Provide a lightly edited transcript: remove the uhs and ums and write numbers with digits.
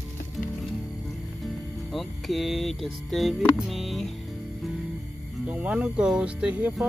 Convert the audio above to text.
Okay, just stay with me. Don't wanna go, stay here for.